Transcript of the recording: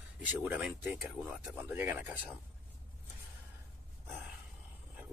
Y seguramente que algunos hasta cuando lleguen a casa.